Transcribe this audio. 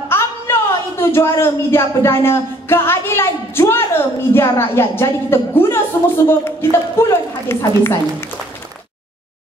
UMNO itu juara media perdana, Keadilan juara media rakyat. Jadi kita guna sungguh-sungguh, kita pulun habis-habisan.